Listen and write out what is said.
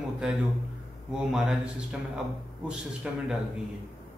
होता है जो वो हमारा जो सिस्टम है अब उस सिस्टम में डाल गई हैं।